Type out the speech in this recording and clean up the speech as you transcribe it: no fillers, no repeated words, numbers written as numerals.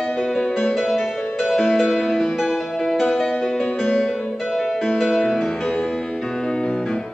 (no speech)